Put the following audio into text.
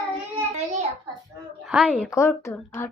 Öyle yapasın. Hayır, korktun.